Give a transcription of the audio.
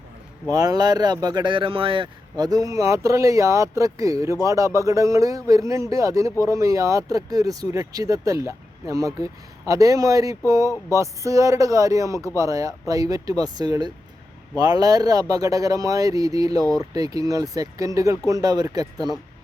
വളരെ അപകടകരമായ, അതും മാത്രമല്ല യാത്രക്ക് ഒരുപാട് അപകടങ്ങൾ വരുന്നുണ്ട്. അതിന് പുറമെ യാത്രക്ക് ഒരു സുരക്ഷിതത്വമല്ല നമുക്ക്. അതേമാതിരി ഇപ്പോൾ ബസ്സുകാരുടെ കാര്യം നമുക്ക് പറയാം. പ്രൈവറ്റ് ബസ്സുകൾ വളരെ അപകടകരമായ രീതിയിൽ ഓവർടേക്കിങ്ങുകൾ സെക്കൻഡുകൾ കൊണ്ട് അവർക്ക് എത്തണം.